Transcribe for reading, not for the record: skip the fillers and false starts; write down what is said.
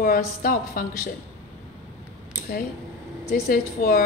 For stop function. Okay, this is for.